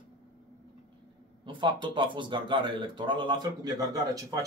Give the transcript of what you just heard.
În fapt, totul a fost gargară electorală, la fel cum e gargară ce face.